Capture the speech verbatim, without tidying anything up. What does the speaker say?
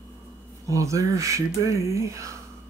Well, there she be.